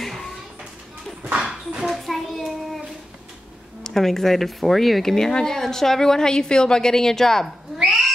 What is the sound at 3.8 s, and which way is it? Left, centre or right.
Speech, centre.